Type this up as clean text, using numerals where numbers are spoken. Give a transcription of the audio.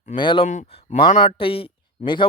மேலும் மாநாட்டை மிக.